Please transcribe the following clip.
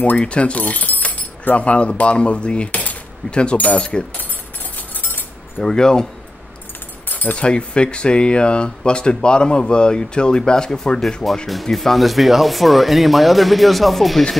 More utensils drop out of the bottom of the utensil basket. There we go. That's how you fix a busted bottom of a utility basket for a dishwasher. If you found this video helpful or any of my other videos helpful, please